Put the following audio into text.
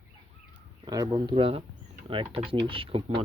আর বন্ধুরা, আরেকটা জিনিস খুব মজা।